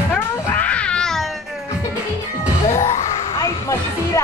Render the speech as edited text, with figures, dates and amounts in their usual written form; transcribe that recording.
Ay, masisira.